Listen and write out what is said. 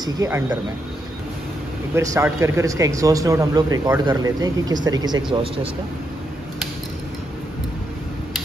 के अंडर में। एक बार स्टार्ट करके और इसका एग्जॉस्ट नोट हम लोग रिकॉर्ड कर लेते हैं कि किस तरीके से एग्जॉस्ट है इसका।